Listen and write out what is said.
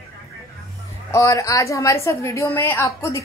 और आज हमारे साथ वीडियो में आपको।